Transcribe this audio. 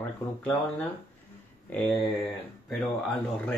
Con un clavo ni nada. Pero a los